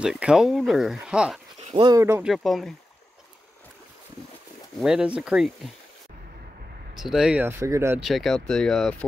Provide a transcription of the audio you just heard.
Is it cold or hot? Whoa, don't jump on me. Wet as a creek. Today I figured I'd check out the